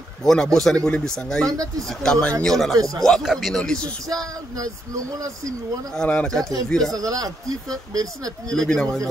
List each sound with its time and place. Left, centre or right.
0.2 s speech: centre
1.4 s speech: right
1.9 s speech: centre
2.7 s speech: right
3.0 s speech: centre
4.1 s speech: right
5.9 s speech: centre
6.9 s speech: right
8.5 s speech: centre